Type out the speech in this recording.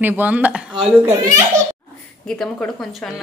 నీ బొంద. ఆలు కర్రీ. గీతమ్మ కూడా కొంచెం.